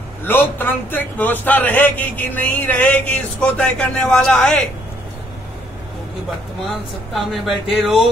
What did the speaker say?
लोकतांत्रिक व्यवस्था रहेगी कि नहीं रहेगी, इसको तय करने वाला है। क्योंकि वर्तमान सत्ता में बैठे लोग।